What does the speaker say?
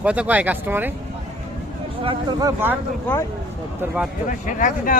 কত কয় কাস্টমারে? 70 কয়, 72 কয়। 70 72। শেখ হাসিনা।